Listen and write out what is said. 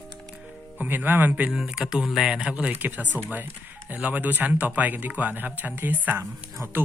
ผมเห็นว่ามันเป็นการ์ตูน rare นะครับ ก็เลยเก็บสะสมไว้เดี๋ยวเรามาดูชั้นต่อไปกันดีกว่านะครับ ชั้นที่3ของตู้